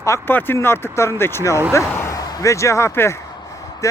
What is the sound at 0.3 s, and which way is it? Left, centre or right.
Speech, left.